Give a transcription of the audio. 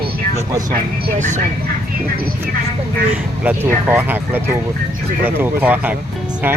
Le poisson. Poisson. ปลาทูคอหักปลาทูปลาทูคอหักฮะ